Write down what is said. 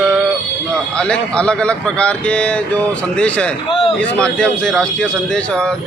अलग अलग प्रकार के जो संदेश है, इस माध्यम से राष्ट्रीय संदेश।